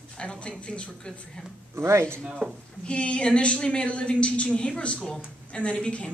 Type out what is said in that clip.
I don't think things were good for him. Right. No. He initially made a living teaching Hebrew school, and then he became